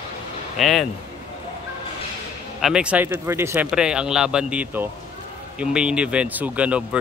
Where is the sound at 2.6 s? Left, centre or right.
Centre.